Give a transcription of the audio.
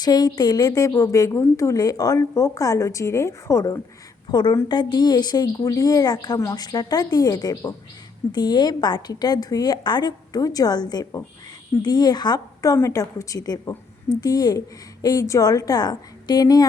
সেই তেলে দেব বেগুন তুলে অল্প কালো জিরে ফোড়ন। ফোড়নটা দিয়ে সেই গুলিয়ে রাখা মশলাটা দিয়ে দেব। দিয়ে বাটিটা ধুয়ে আর একটু জল দেব। দিয়ে হাফ টমেটো কুচি দেব। দিয়ে এই জলটা টেনে।